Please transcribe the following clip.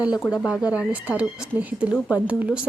కూడా బాగా రాణిస్తారు. స్నేహితులు, బంధువులు.